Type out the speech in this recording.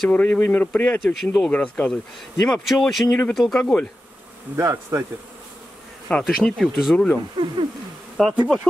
Роевые мероприятия очень долго рассказывать. Дима, пчелы очень не любят алкоголь. Да, кстати. А, ты ж не пил, ты за рулем. А ты пошел.